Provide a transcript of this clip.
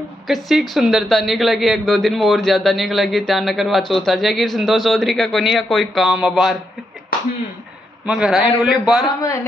कसी सुंदरता निकलेगी, एक दो दिन में और ज्यादा निकलेगी, ध्यान न करवा चौथा जाएगी। संतोष चौधरी का कोनी है कोई काम अबार। मैं घर आई रोली बार।